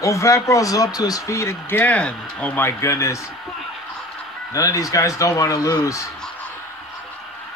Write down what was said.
Oh, Vepro's up to his feet again. Oh my goodness. None of these guys don't want to lose.